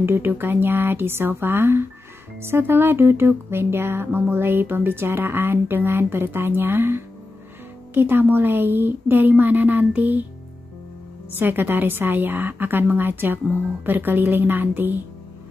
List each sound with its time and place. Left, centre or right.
0.0 s a woman's voice: right
11.3 s a woman's voice: right